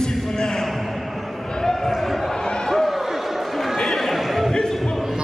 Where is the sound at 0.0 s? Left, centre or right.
Left; by 2.3 s centre.